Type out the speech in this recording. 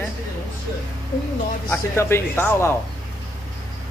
Aqui também tá, ó lá, ó.